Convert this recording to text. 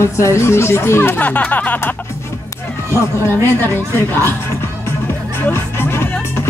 360。これメンタルに来てるか。